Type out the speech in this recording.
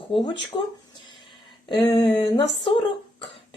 Духовочку на 40.